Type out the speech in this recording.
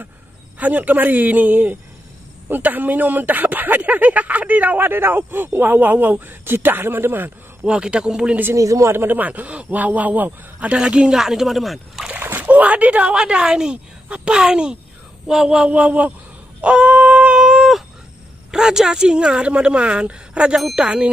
Hanyut kemari ini. Entah minum, entah apa dia. Wadidaw, wadidaw. Wow, wow, wow. Citah, teman-teman. Wow, kita kumpulin di sini semua, teman-teman. Wow, wow, wow. Ada lagi enggak nih, teman-teman? Wadidaw, ada ini. Apa ini? Wow, wow, wow, wow. Oh, raja singa, teman-teman. Raja hutan ini.